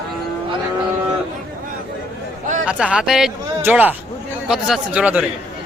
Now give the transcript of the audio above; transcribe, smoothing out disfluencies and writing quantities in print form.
আচ্ছা, হাতে জোড়া কত চাচ্ছেন জোড়া ধরে?